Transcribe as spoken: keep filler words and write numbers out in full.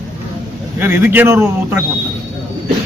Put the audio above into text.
ಈಗ ಇದಕ್ಕೇನವ್ರು ಉತ್ತರ ಕೊಡ್ತಾರೆ?